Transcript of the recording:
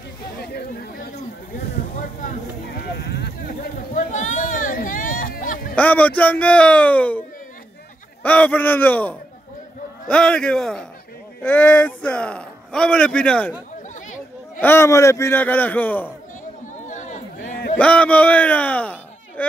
¡Vamos, Chango! ¡Vamos, Fernando! ¡Dale que va! ¡Esa! ¡Vamos al Espinal! ¡Vamos al Espinal, carajo! ¡Vamos, Vera!